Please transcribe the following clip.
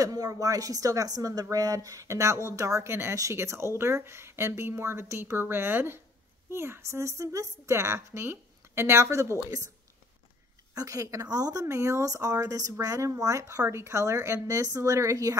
More white. She's still got some of the red, and that will darken as she gets older and be more of a deeper red. Yeah, so this is Miss Daphne. And now for the boys. Okay, and all the males are this red and white party color, and this litter, if you